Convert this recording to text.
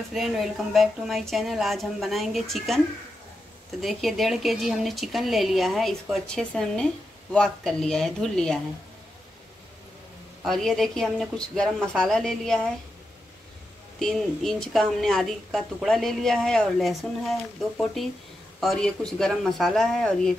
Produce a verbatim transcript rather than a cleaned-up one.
Friend, welcome back to my channel. आज हम बनाएंगे चिकन। तो देखिए डेढ़ के जी हमने चिकन ले लिया है। इसको अच्छे से हमने वॉश कर लिया है, धुल लिया है। और ये देखिए हमने कुछ गरम मसाला ले लिया है, तीन इंच का हमने आदि का टुकड़ा ले लिया है, और लहसुन है दो पोटी, और ये कुछ गरम मसाला है, और ये।